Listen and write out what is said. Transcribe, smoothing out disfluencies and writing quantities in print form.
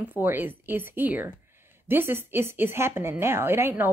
For is here. This is happening now. It ain't no